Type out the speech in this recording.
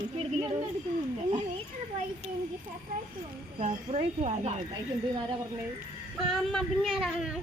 വീട്ടിൽ പോയിട്ട് എനിക്ക് സർപ്രൈസ്. സർപ്രൈസ് വാങ്ങി. എന്ത് ആരാ പറഞ്ഞേ? അമ്മ പിന്നെ.